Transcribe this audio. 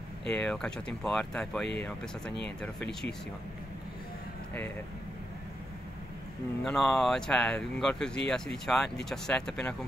E ho calciato in porta e poi non ho pensato a niente, ero felicissimo. E non ho, cioè, un gol così a 16 anni, 17 appena.